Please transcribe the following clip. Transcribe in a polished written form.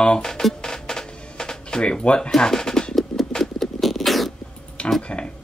Okay, wait, what happened? Okay.